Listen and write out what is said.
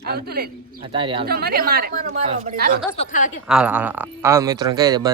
હાલો, તું લઈ લે. આ તારી હાલ. જો મને મારે. હાલો દોસ્તો, ખાવા કે. હાલ હાલ હાલ, મિત્રો કહી દે.